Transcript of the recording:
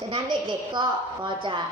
ฉะนั้นเด็กๆก็พอจะ